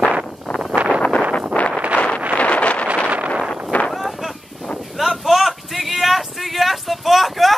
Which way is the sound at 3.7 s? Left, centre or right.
Left.